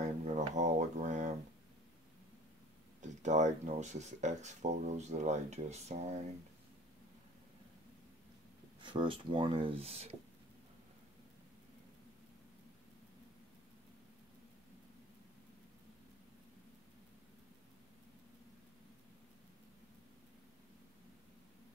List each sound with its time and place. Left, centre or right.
0.0 s a sound: right
3.0 s speech: right
8.8 s speech: centre